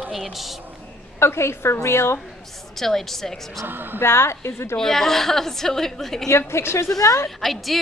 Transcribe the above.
Age. Okay, for real? Till age 6 or something. That is adorable. Yeah, absolutely. You have pictures of that? I do.